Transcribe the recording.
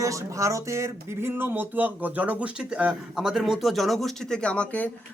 ভারতের বিভিন্ন মতুয়া জনগোষ্ঠী, আমাদের মতুয়া জনগোষ্ঠী থেকে আমাকে